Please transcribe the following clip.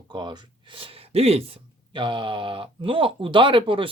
Кажуть. Дивіться. Ну, удари по Росії.